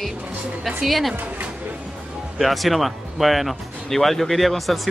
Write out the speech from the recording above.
Así vienen. Ya, así nomás. Bueno, igual yo quería con salsita.